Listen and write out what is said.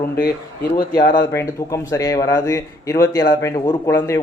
உண்டு. 26வது பாயிண்ட் தூக்கம் சரியாக வராது. 27வது பாயிண்ட் ஒரு குழந்தை.